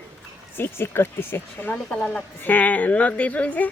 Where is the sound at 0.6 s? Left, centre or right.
Left.